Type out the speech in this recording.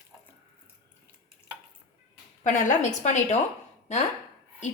இப்போ நல்லா மிக்ஸ் பண்ணிட்டோம். நான்.